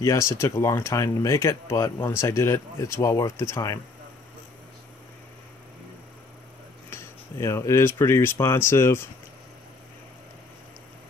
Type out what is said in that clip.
Yes, it took a long time to make it, but once I did it, it's well worth the time. You know, it is pretty responsive.